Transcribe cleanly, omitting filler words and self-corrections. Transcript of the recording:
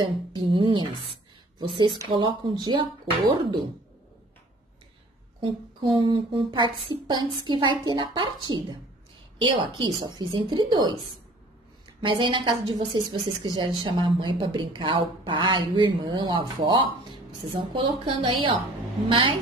Tampinhas, vocês colocam de acordo com participantes que vai ter na partida. Eu aqui só fiz entre dois. Mas aí na casa de vocês, se vocês quiserem chamar a mãe para brincar, o pai, o irmão, a avó, vocês vão colocando aí, ó, mais.